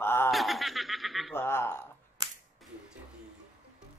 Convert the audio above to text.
บ้า บ้า ผิวจะดี